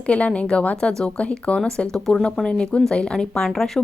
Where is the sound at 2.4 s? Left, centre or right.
Centre.